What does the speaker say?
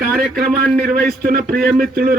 కార్యక్రమాన్ని నిర్వహిస్తున్న ప్రియమిత్రులు.